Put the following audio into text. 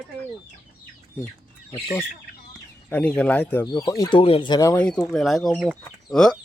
นี่เอาตัว อันนี้ก็หลายเติบอยู่ของอีตุกเนี่ยแสดงว่าอีตุกได้หลายกว่าหมู่เออ